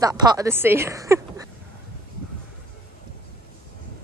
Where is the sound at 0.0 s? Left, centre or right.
Centre.